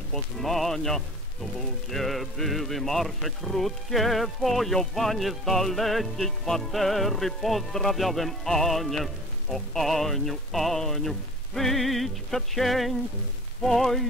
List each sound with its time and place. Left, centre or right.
0.1 s speech: centre
13.6 s music: centre